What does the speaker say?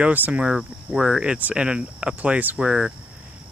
Go somewhere where it's in a place where